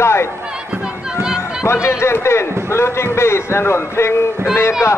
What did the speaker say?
Guide contingent ten saluting base an rawn thleng mek a.